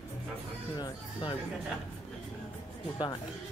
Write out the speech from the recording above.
Right, so we're back.